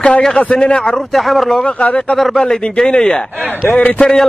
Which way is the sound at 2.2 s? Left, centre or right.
Centre.